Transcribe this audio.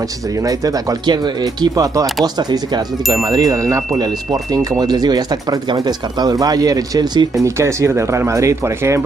Manchester United, a cualquier equipo a toda costa. Se dice que al Atlético de Madrid, al Napoli, al Sporting, como les digo, ya está prácticamente descartado el Bayern, el Chelsea, ni qué decir del Real Madrid, por ejemplo.